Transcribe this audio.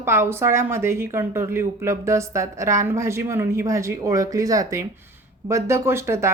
पावसाळ्यामध्ये ही कंटोरली उपलब्ध असतात. रानभाजी म्हणून ही भाजी ओळखली जाते. बद्धकोष्ठता.